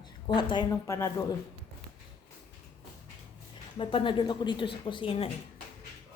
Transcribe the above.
Kuha tayo ng panadol. May panadol ako dito sa kusina eh.